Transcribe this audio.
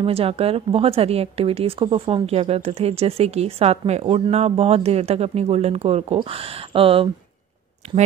में जाकर बहुत सारी एक्टिविटीज़ को परफॉर्म किया करते थे, जैसे कि साथ में उड़ना, बहुत देर तक अपनी गोल्डन कोर को।